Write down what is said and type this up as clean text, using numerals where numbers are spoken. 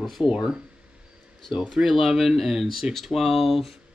4. So 311 and 612.